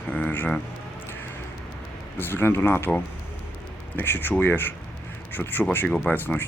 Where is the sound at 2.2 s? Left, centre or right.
Left.